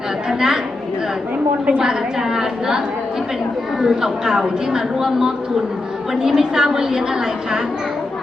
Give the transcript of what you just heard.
คณะ ครูบาอาจารย์เนาะที่เป็นครูเก่าๆที่มาร่วมมอบทุน วันนี้ไม่ทราบว่าเลี้ยงอะไรคะ